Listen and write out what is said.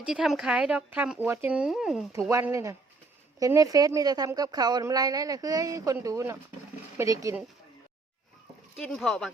จะทำขายดอกทำอวดจนทุกวันเลยนะ เห็นในเฟซมีแต่ทำกับเขาวน้ำลายไหลเลยเฮ้ยคนดูเนาะไม่ได้กิน กินพอบัก